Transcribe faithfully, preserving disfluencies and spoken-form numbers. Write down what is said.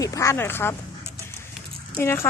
ผิดพลาดหน่อยครับ นี่นะคะ